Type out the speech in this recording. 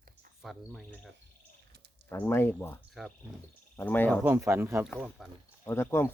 ฝันใหม่นะครับ ฝันไหมอีกบ่ ครับ ฝันไหมเอา เอาความฝันครับ เขาว่าฝัน เอาแต่ความ